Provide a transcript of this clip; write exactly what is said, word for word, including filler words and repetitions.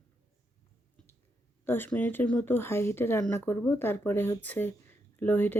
দশ মিনিটের মতো হাই হিটে রান্না করব, তারপরে হচ্ছে লো হিটে।